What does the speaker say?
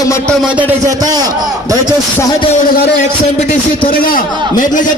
మొట్టమొదటి చేత దయచేసి సహదేవుడు గారు ఎక్స్ ఎంపీటీసీ త్వరగా మేట్ల.